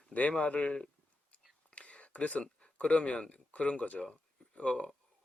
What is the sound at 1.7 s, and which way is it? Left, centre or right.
Whispering, left.